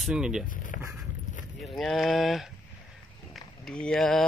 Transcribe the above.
Ini dia. Akhirnya dia.